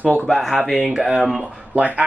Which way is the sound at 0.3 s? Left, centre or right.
Centre.